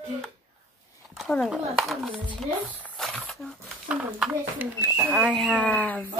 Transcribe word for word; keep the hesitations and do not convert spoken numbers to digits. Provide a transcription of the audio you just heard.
Hold on, guys. I have.